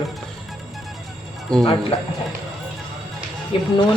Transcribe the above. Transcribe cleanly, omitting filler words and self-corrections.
అట్లా. ఇప్పుడు నూనె.